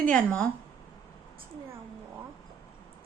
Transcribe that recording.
Intindihan mo? Sinabi mo?